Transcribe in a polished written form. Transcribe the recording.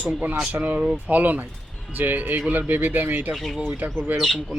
কোনো আশানুরূপ ফলও নাই যে এইগুলোর বেবি দিয়ে আমি এইটা করবো ওইটা করবো, এরকম কোনো।